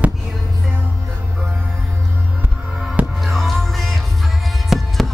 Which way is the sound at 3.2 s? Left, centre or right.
Centre.